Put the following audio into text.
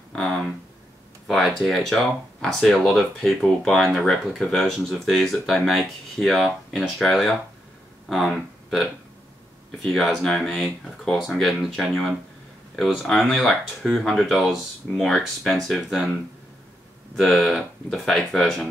Via DHL. I see a lot of people buying the replica versions of these that they make here in Australia. But if you guys know me, of course I'm getting the genuine. It was only like $200 more expensive than the fake version.